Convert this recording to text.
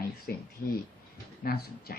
สิ่งที่น่าสนใจ